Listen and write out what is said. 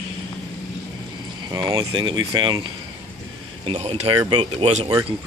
The only thing that we found in the entire boat that wasn't working